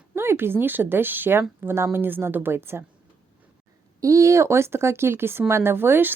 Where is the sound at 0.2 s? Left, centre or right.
Right.